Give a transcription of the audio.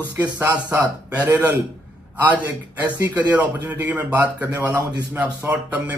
उसके साथ साथ पैरेलल आज एक ऐसी करियर अपॉर्चुनिटी की मैं बात करने वाला हूं जिसमें आप शॉर्ट टर्म में